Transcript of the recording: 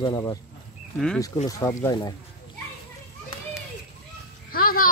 আবার স্কুলে সব যায় না।